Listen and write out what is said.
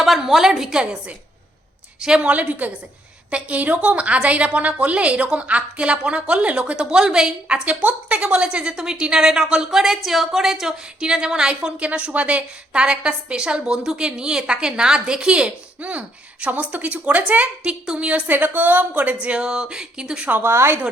আবার মলে ঢুকা গেছে, সে মলে ঢুকে গেছে। তা এইরকম আজাইরাপনা করলে, এইরকম আতকেলাপনা করলে লোকে তো বলবেই। আজকে প্রত্যেকে বলেছে যে তুমি টিনারে নকল করেছো করেছো। টিনা যেমন আইফোন কেনার সুবাদে তার একটা স্পেশাল বন্ধুকে নিয়ে তাকে না দেখিয়ে সমস্ত কিছু করেছে, ঠিক তুমিও সেরকম করেছো, কিন্তু সবাই ধরে।